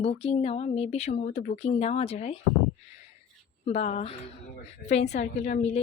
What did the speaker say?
Booking নেওয়া, maybe সম্ভবত booking নেওয়া যায়, বা ফ্রেন্ড সার্কেলরা মিলে।